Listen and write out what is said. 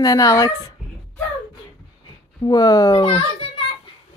Then, Alex. Whoa.